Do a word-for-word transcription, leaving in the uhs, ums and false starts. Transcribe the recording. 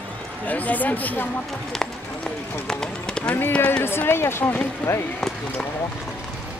Il a l'air de faire moins peur que ce matin. Ah mais le, le soleil a changé. Ouais, il est au même endroit.